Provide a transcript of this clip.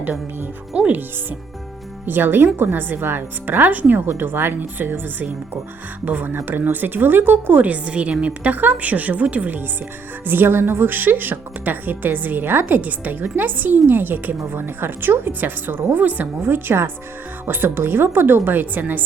Домів у лісі. Ялинку називають справжньою годувальницею взимку, бо вона приносить велику користь звірям і птахам, що живуть в лісі. З ялинових шишок птахи та звірята дістають насіння, якими вони харчуються в суровий зимовий час. Особливо подобаються.